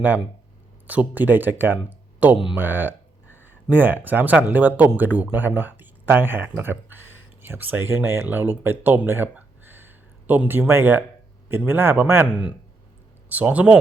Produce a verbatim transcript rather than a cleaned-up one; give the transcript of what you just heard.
น้ำ ซุปที่ได้จากการต้ม เนื้อสามชั้นหรือว่าต้มกระดูกเนาะครับเนาะต่างหากเนาะครับ นี่ครับใส่เครื่องในเราลงไปต้มเลยครับ ต้มทิ้งไว้ก็เป็นเวลาประมาณ สองชั่วโมง